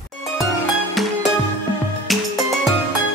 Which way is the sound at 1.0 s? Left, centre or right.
Centre.